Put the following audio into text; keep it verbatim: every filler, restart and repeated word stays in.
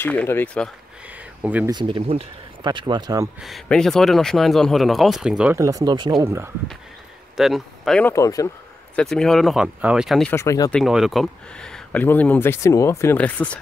Chibi unterwegs war und wir ein bisschen mit dem Hund Quatsch gemacht haben. Wenn ich das heute noch schneiden soll und heute noch rausbringen soll, dann lasst ein Däumchen nach oben da. Denn bei genug Däumchen setze ich mich heute noch an. Aber ich kann nicht versprechen, dass das Ding noch heute kommt, weil ich muss nämlich um sechzehn Uhr für den Rest des